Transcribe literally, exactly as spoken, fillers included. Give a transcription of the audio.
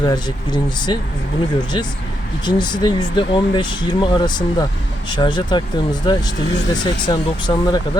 Verecek birincisi. Bunu göreceğiz. İkincisi de yüzde on beş yirmi arasında şarja taktığımızda işte yüzde seksen doksanlara kadar.